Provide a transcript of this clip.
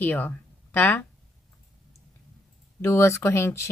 Aqui, ó, tá? Duas correntinhas.